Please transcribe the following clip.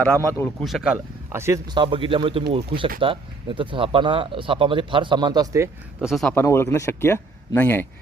आरामात ओळखू शकाल. असेच साप बघितल्यामुळे तुम्ही ओळखू शकता, नाहीतर सापामध्ये फार समानता असते, तसं सापांना ओळखणं शक्य नाही आहे.